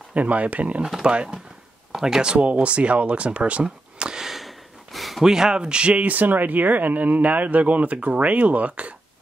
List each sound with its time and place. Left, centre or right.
0.1 s speech: right
1.0 s speech: right
2.3 s speech: right
3.6 s a sound: centre
5.2 s speech: centre
6.0 s speech: right